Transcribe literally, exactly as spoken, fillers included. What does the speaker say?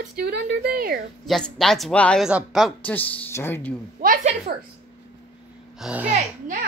Let's do it under there. Yes, that's what I was about to show you. Well, I said it first. Okay, now.